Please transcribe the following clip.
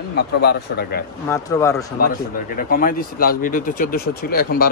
মাত্র 1200 টাকায়। মাত্র 1200 নাকি? 1200 টাকা। এটা কমাই দিচ্ছি, লাস্ট ভিডিওতে 1400 ছিল, এখন।